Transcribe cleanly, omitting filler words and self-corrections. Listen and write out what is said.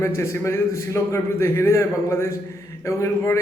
ম্যাচে, সে ম্যাচে কিন্তু শ্রীলঙ্কার বিরুদ্ধে হেরে যায় বাংলাদেশ। এবং এরপরে।